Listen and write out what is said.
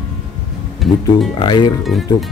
Butuh air untuk